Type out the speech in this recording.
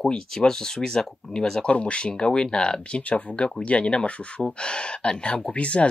Ko ikibazo asubiza, nibaza ko ari umushinga we, nta byinshi avuga ku bijyanye n'amashusho, ntabwo bizaza.